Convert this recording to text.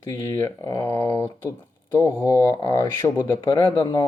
того, що буде передано.